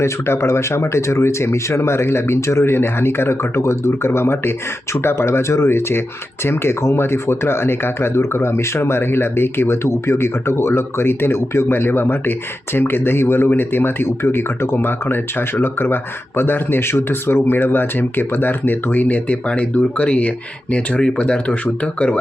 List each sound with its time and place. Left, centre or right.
0.0 s speech: left
11.7 s speech: left